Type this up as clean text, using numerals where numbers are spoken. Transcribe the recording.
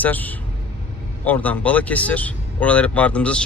Oradan Balıkesir. Oralara vardığımızda.